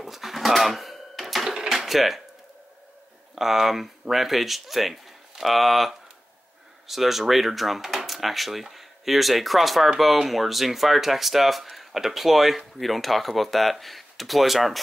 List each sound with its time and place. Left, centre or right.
0.0 s cash register: centre
1.7 s a sound: centre
3.3 s speech: centre